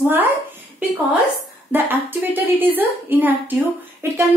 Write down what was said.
Why? Because the activator, it is inactive. It can